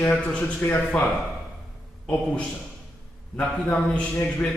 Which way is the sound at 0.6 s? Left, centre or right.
Left.